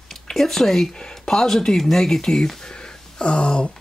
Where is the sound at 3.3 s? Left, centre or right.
Left.